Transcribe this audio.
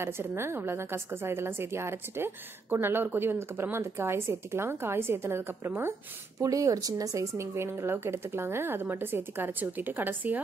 அரைச்சிருந்தேன். அவ்வளோதான். கசகசா இதெல்லாம் சேர்த்து அரைச்சிட்டு நல்லா ஒரு கொதி வந்ததுக்கப்புறமா அந்த காய் சேர்த்திக்கலாம். காய் சேர்த்துனதுக்கப்புறமா புளி ஒரு சின்ன சைஸ் நீங்கள் வேணுங்கிற அளவுக்கு எடுத்துக்கலாங்க. அது மட்டும் சேர்த்து கரைச்சி ஊற்றிட்டு கடைசியாக.